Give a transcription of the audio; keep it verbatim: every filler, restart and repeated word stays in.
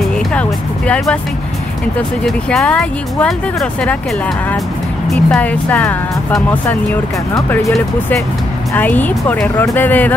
Pendeja o estúpida, algo así. Entonces yo dije, ay, igual de grosera que la tipa esa famosa Niurka, ¿no? Pero yo le puse ahí por error de dedo.